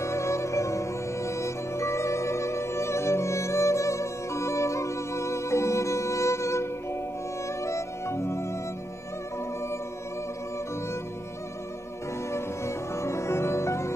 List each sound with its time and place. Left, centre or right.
0.0 s music: left
12.3 s music: left